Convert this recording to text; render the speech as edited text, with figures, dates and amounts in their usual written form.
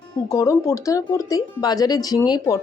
গরম পড়তে না পড়তেই বাজারে ঝিঙে, পটল।